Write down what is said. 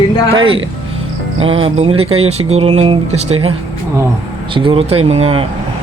Tay, bumili kayo siguro ng bigas, tay, ha? Oo. Siguro, tay, mga